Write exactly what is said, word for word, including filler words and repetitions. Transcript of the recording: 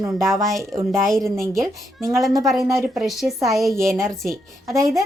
ഉണ്ടാവാ ഉണ്ടായിരുന്നെങ്കിൽ നിങ്ങളെന്ന് പറയുന്ന ഒരു പ്രഷ്യസായ എനർജി, അതായത്.